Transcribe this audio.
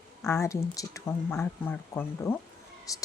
6 inch ಇಟ್ಕೊಂಡು mark ಮಾಡಿಕೊಂಡು.